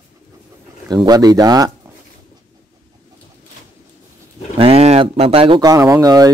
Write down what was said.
Cưng quá đi đó. Nè, bàn tay của con nè mọi người.